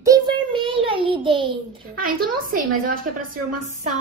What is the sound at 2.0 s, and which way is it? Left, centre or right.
A woman's voice, right.